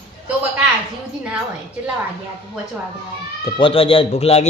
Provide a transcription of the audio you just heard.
તો બકા હજી સુધી ના હોય. કેટલા વાગ્યા? તો 5 વાગ્યા. તો 5 વાગ્યા ભૂખ લાગી.